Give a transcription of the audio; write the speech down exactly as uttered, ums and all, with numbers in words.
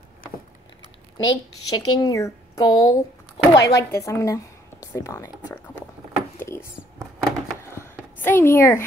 Make chicken your goal. Oh, I like this. I'm gonna sleep on it for a couple days. Same here.